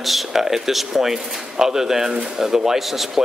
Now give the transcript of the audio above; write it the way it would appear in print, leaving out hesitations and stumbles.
At this point, other than the license plate.